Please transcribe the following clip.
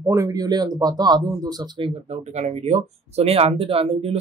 போன வீடியோலேயே வந்து பார்த்தோம். அதுவும் வந்து ஒரு சப்ஸ்கிரைபர் டவுட்டுக்கான வீடியோ. ஸோ அந்த வீடியோவில்.